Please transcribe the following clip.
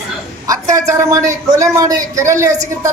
ಅತ್ಯಾಚಾರ ಮಾಡಿ, ಕೊಲೆ ಮಾಡಿ ಕೆರೆಯಲ್ಲಿ ಎಸಗಿರ್ತಾರೆ.